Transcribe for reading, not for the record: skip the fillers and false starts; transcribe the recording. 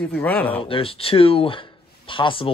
If we run out, there's two possible